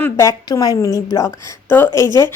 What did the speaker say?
Back to my mini blog. তো এই যে।